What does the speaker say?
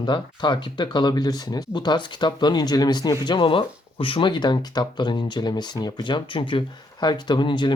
Da takipte kalabilirsiniz. Bu tarz kitapların incelemesini yapacağım ama hoşuma giden kitapların incelemesini yapacağım. Çünkü her kitabın incelemesini